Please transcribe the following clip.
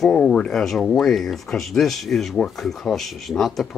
Forward as a wave, because this is what concusses, not the